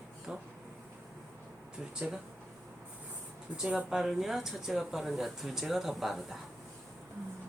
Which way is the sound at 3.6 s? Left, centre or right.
Centre.